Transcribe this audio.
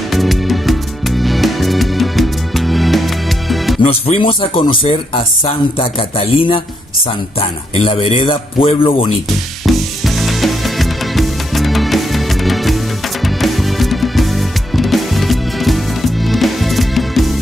Nos fuimos a conocer a Santa Catalina Santana, en la vereda Pueblo Bonito.